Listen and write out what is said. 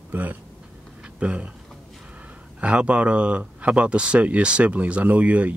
Bet. Bet. How about your siblings? I know you.